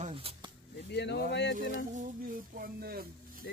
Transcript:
The day not over yet, you know. Mobile pon them.